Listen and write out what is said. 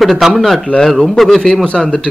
But தமிழ்நாட்டில் ரொம்பவே ஃபேமஸாக இருந்துட்டு.